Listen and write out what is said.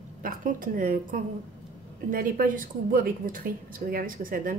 Par contre, quand vous n'allez pas jusqu'au bout avec votre riz, parce que regardez ce que ça donne.